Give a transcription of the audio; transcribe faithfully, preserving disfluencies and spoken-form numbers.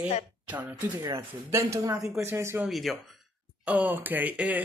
Ciao a tutti ragazzi, bentornati in questo nuovissimo video. Ok, eh,